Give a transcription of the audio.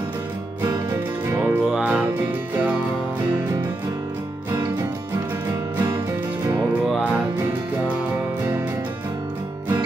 Tomorrow I'll be gone. Tomorrow I'll be gone.